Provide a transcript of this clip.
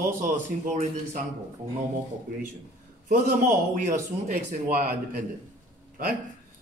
Also a simple random sample from normal population. Furthermore, we assume X and Y are independent, right?